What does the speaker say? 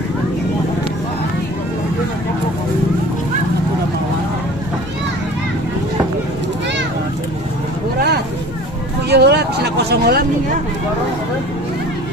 Berat. Ieu heula sina kosong heula nih ya.